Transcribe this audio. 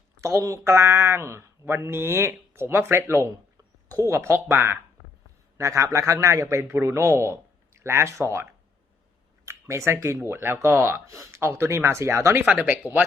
ตรงกลางวันนี้ผมว่าเฟร็ดลง คู่กับพ็อกบา นะครับ และข้างหน้ายังเป็นบรูโน่แรชฟอร์ด เมสันกรีนวูดแล้วก็อองโตนี่มาซิยาลตอนนี้ฟันเดอร์เบกผมว่า